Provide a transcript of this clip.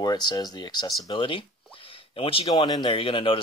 Where it says the accessibility. And once you go on in there, you're going to notice